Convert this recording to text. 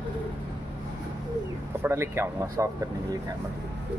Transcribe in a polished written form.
कपड़ा लेके आऊँगा साफ करने के लिए कैमरा।